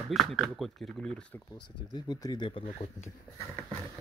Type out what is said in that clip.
Обычные подлокотники регулируются только по высоте. Здесь будут 3D подлокотники.